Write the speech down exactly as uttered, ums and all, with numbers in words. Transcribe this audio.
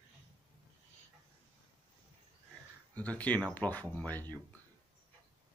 De kéne a plafonba egy lyuk.